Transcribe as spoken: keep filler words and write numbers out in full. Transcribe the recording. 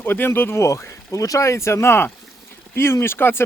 один до двох. Получається, на пів мішка.